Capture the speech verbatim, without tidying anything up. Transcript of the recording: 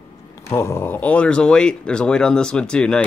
Oh, oh, there's a weight. There's a weight on this one too. Nice.